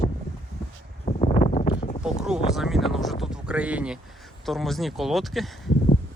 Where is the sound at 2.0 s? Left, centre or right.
Centre.